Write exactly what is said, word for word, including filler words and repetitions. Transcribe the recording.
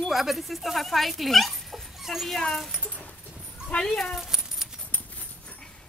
Aber das ist doch ein Feigling. Thalia! Thalia!